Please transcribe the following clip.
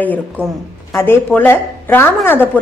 இருக்கும். அதே போல ராமநாதபுரம்.